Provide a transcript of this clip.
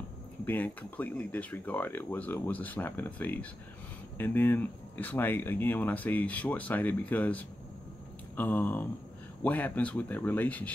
Being completely disregarded was a slap in the face. And then it's like, again, when I say short-sighted, because what happens with that relationship?